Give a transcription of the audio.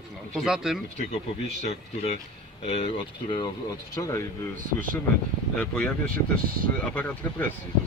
No. Poza tym w tych opowieściach, które od wczoraj słyszymy, pojawia się też aparat represji. To